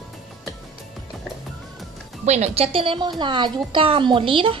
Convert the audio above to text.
Bueno, ya tenemos la yuca molida.